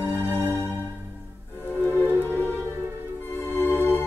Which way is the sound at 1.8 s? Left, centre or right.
Left.